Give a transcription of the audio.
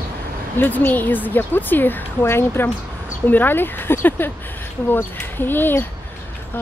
Людьми из Якутии. Ой, они прям умирали. Вот. И